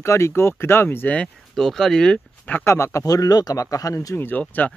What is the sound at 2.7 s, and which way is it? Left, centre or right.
Speech, left.